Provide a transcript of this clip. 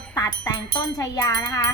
ตัดแต่งต้นชายานะคะ